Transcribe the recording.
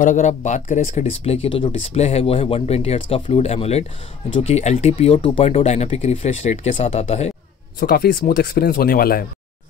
और अगर आप बात करें इसके डिस्प्ले की, तो जो डिस्प्ले है वो है 120 Hz का फ्लूइड एमोलेड, जो कि LTPO 2.0 dynamic refresh rate के साथ आता है। सो काफ़ी स्मूथ एक्सपीरियंस होने वाला है।